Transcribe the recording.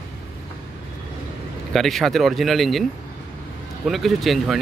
গাড়ির সাথে original engine, কোনো কিছু চেঞ্জ হয়নি।